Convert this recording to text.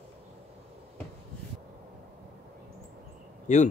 Yun.